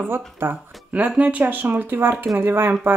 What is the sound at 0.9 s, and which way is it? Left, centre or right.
Speech, right.